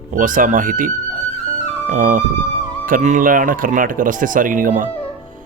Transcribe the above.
ಹೊಸ ಮಾಹಿತಿ. ಕಲ್ಯಾಣ ಕರ್ನಾಟಕ ರಸ್ತೆ ಸಾರಿಗೆ ನಿಗಮ.